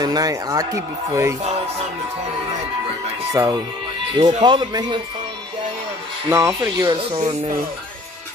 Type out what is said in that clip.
Night, I keep it for you. So, you a polar been here? No, I'm finna get ready to show her name.